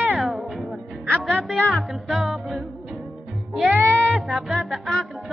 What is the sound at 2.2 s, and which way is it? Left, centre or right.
Music, centre.